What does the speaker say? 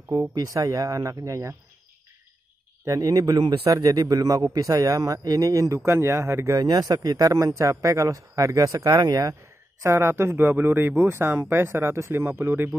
Aku pisah ya anaknya ya. Dan ini belum besar jadi belum aku pisah ya. Ini indukan ya, harganya sekitar mencapai kalau harga sekarang ya 120.000 sampai 150.000